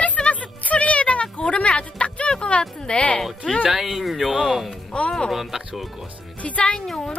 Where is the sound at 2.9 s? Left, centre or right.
Left.